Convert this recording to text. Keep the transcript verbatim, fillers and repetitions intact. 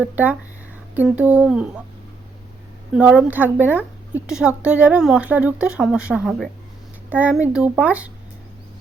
ভেতরটা কিন্তু নরম থাকবে না, একটু শক্ত হয়ে যাবে, মশলা ঢুকতে সমস্যা হবে। তাই আমি দুপাশ।